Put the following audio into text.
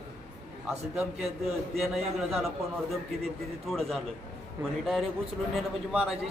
असं धमक्या देणं वेगळं झालं, फोनवर धमकी दिली ते थोडं झालं, पण डायरेक्ट उचलून नेणं म्हणजे मारायची.